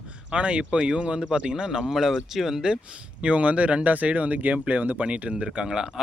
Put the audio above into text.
ஆனால் இப்போ இவங்க வந்து பார்த்திங்கன்னா நம்மளை வச்சு வந்து இவங்க வந்து ரெண்டா சைடு வந்து கேம் ப்ளே வந்து பண்ணிகிட்டு இருந்திருக்காங்களா.